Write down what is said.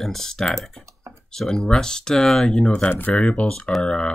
And static. So in Rust, you know that variables are